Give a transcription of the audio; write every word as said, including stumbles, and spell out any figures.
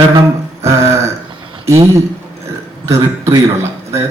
കാരണം ആഹ്, ഈ ടെറിട്ടറിയിലുള്ള, അതായത്.